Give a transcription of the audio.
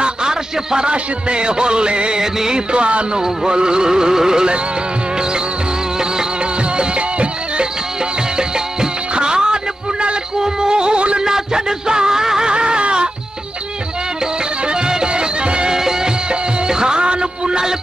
عرش فرش تے ہولے نی تہانوں بھل۔ خان پنل کوں مول نہ چھڈساں، خان پنل۔